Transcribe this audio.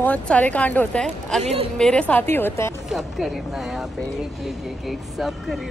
बहुत सारे कांड होते हैं, I mean मेरे साथ ही होते हैं। सब खरीदना है यहाँ पे, एक एक एक एक सब खरीदना।